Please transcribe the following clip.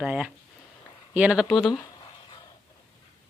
ರಾಯ. ಏನದಪ್ಪ ಅದು?